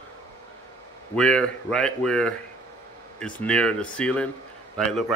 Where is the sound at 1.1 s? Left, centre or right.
Centre.